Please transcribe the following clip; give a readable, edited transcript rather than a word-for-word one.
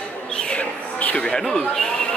Skal vi have noget?